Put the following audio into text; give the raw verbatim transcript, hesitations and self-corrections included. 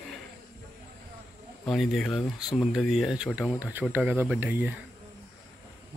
पानी देख लै तूं, समुंदर ही ऐ छोटा मोटा, छोटा कहदा बड्डा ही ऐ।